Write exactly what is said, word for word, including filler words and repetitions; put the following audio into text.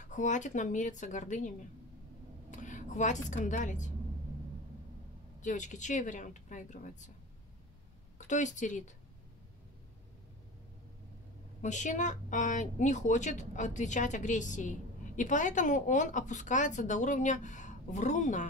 Хватит нам мериться гордынями. Хватит скандалить. Девочки, чей вариант проигрывается? Кто истерит? Мужчина а, не хочет отвечать агрессией. И поэтому он опускается до уровня вруна.